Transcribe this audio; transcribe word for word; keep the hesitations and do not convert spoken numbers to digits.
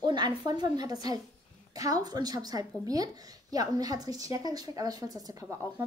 Und eine Freundin von mir hat das halt gekauft und ich habe es halt probiert. Ja, und mir hat es richtig lecker geschmeckt, aber ich wollte, dass der Papa auch mal